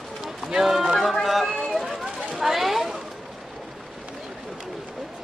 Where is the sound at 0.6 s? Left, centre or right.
Centre.